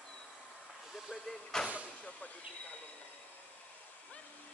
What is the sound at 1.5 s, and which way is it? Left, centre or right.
Vehicle, centre.